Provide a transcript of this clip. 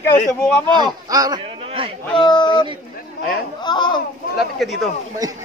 Ikaw, subukan mo. Ayan. Lapit ka dito.